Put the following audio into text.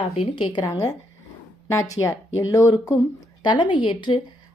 அப்படின்னு கேட்குறாங்க நாச்சியார். எல்லோருக்கும் தலைமையேற்று